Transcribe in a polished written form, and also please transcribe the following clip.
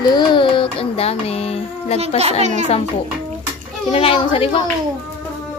Look, ang dami. Lagpas ano, 10. Kinakain mo sariwa?